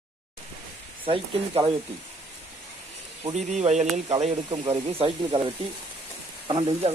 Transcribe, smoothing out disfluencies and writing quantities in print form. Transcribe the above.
Cycle களைவெட்டி, புழுதி வயலில் களை எடுக்கும் கருவி சைக்கிள் களைவெட்டி 12 இன்ச்சு.